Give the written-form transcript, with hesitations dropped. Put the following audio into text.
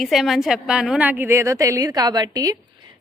తీసేయమని చెప్పాను, నాకు ఇదేదో తెలియదు కాబట్టి.